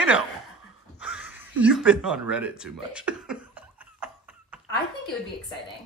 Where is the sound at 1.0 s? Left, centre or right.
Centre.